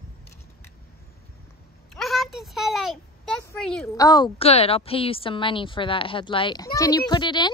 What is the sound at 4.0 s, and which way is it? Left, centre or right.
A woman's voice, centre.